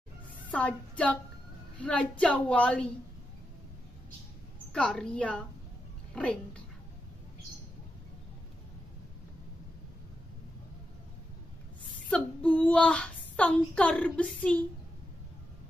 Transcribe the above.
Sajak Rajawali karya Rendra. Sebuah sangkar besi.